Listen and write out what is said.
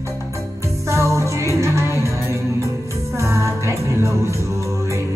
Sau chuyến hải hành xa cách lâu rồi.